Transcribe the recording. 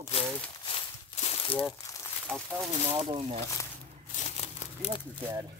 Jerry. Yes, I'll tell Ronaldo next. Unless he's dead.